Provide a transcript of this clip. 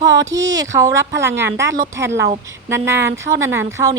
พอที่เขารับพลังงานด้านลบแทนเรานานๆเข้านานๆเข้า